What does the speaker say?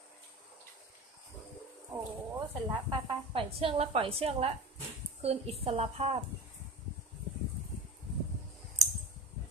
โอ้เสร็จแล้วไปไปปล่อยเชือกแล้วปล่อยเชือกแล้ว คืนอิสรภาพ